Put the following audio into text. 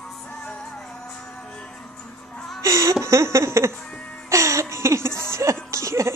You're so cute.